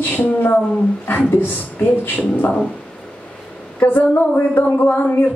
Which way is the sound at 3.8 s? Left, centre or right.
Left.